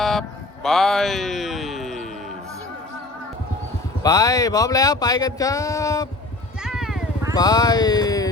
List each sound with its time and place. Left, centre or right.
0.0 s music: centre
4.0 s speech: centre
6.6 s vehicle: centre
7.3 s a sound: centre